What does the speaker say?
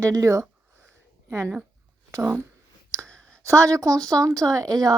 Belirliyor. Yani tamam. Sadece Konstanta.